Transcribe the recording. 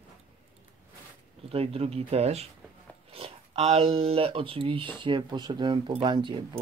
Tutaj drugi też. Ale oczywiście poszedłem po bandzie, bo